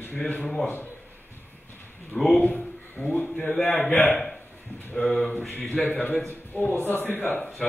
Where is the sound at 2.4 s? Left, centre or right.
Left.